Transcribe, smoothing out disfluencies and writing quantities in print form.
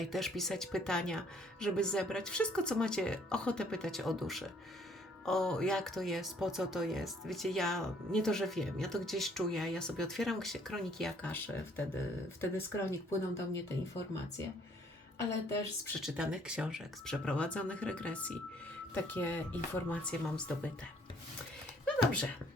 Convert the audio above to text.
Też pisać pytania, żeby zebrać wszystko, co macie ochotę pytać o duszy. O jak to jest, po co to jest. Wiecie, ja nie to, że wiem, ja to gdzieś czuję, ja sobie otwieram kroniki Akaszy, wtedy z kronik płyną do mnie te informacje, ale też z przeczytanych książek, z przeprowadzonych regresji takie informacje mam zdobyte. No dobrze.